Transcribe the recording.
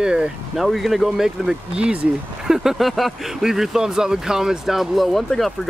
Here, now we're gonna go make the McYeezy. Leave your thumbs up and comments down below. One thing I forgot.